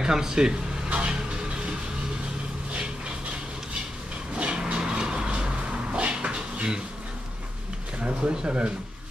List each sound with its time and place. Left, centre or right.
0.0 s speech: centre
0.8 s vehicle: right
4.4 s a sound: right
8.0 s speech: right